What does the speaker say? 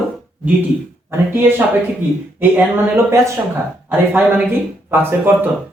DT, মানে টি এর সাপেক্ষে কি এই এন মানে হলো প্যাচ সংখ্যা আর এই ফাই মানে কি ফ্লাক্সের কর্তন।